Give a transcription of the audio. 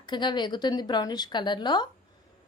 చక్కగా వేగుతుంది బ్రౌనిష్ కలర్లో.